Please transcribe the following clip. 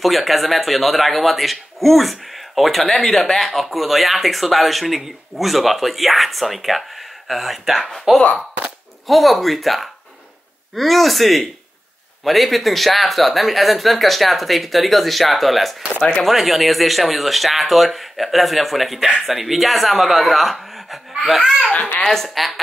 Fogja a kezemet, vagy a nadrágomat, és húz! Hogyha nem ide be, akkor oda a játékszobába, és mindig húzogat, hogy játszani kell. Te, hova? Hova bújtál? Nyuszi! Majd építünk sátrat, nem, ezen nem kell sátrat építeni, igazi sátor lesz. Mert nekem van egy olyan érzésem, hogy az a sátor lehet, hogy nem fog neki tetszeni. Vigyázzál magadra! Mert ez.